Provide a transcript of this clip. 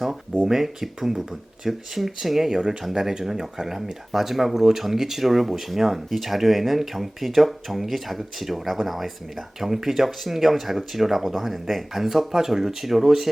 몸의 깊은 부분, 즉 심층의 열을 전달해주는 역할을 합니다. 마지막으로 전기치료를 보시면 이 자료에는 경피적 전기자극치료라고 나와 있습니다. 경피적 신경자극치료라고도 하는데 간섭파 전류치료로